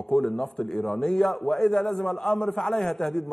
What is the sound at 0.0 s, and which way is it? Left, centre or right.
A man's voice, centre.